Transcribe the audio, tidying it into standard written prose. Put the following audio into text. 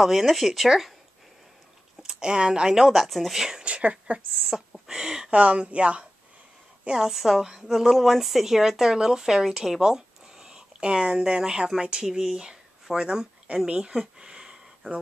Probably in the future. And I know that's in the future. So, yeah. Yeah, so the little ones sit here at their little fairy table. And then I have my TV for them and me. And the